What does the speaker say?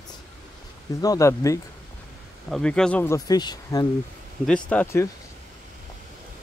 It's not that big because of the fish and this statue.